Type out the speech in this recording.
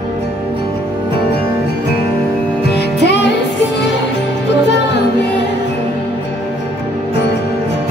Tęsknię po tobie.